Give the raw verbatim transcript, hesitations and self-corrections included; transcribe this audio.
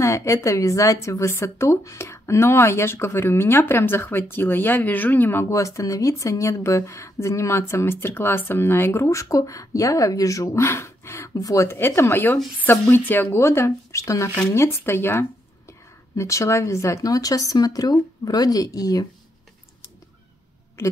Это вязать в высоту. Но я же говорю, меня прям захватило. Я вяжу, не могу остановиться. Нет бы заниматься мастер-классом на игрушку. Я вяжу. Вот, это мое событие года, что наконец-то я начала вязать. Но вот сейчас смотрю, вроде и